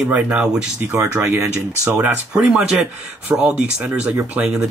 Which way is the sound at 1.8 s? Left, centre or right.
Right.